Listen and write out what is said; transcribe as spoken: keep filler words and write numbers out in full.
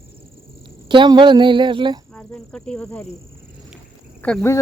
કેમ વળે નહીં લે એટલે? મારે જોઈને કટી વધારી. કંઈક બીજું.